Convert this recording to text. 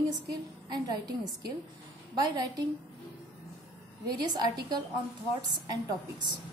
Skill and writing skill by writing various articles on thoughts and topics.